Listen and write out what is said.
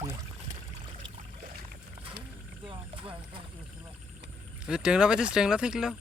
ট্যাংরা পাইছিস, ট্যাংরা থাকলো।